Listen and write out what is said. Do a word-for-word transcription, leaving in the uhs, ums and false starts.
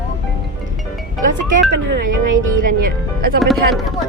เราจะแก้ปัญหายังไงดีล่ะเนี่ย เราจะไปทาน